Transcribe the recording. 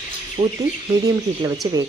ஊற்றி மீடியம் ஹீட்டில் வச்சு வேக.